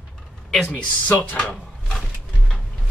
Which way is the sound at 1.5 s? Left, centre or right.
Centre.